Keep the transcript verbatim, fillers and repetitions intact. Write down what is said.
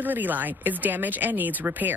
Line is damaged and needs repair.